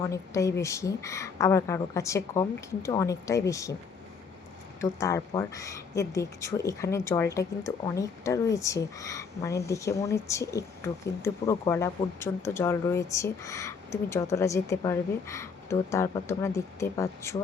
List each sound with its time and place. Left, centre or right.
0.0 s speech: centre
4.8 s speech: centre